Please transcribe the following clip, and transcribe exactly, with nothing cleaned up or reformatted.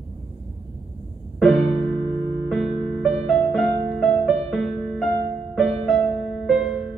(no speech)